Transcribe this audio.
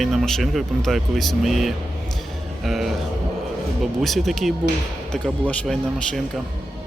Машинка, я пам'ятаю, колись у моєї бабусі такий був, така була швейна машинка.